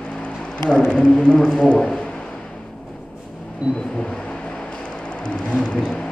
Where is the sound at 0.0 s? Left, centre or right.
Left.